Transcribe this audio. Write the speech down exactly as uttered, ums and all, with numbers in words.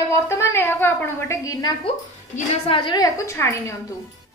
ବର୍ତ୍ତମାନ ଏହାକୁ ଆପଣ ଗୋଟେ ଗିନାକୁ ଗିନା ସାହାଯ୍ୟରେ ଏହାକୁ ଛାଣି ନିଅନ୍ତୁ।